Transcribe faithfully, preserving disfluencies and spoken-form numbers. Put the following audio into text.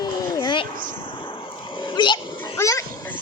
เฮ้ย เล็บเล็บ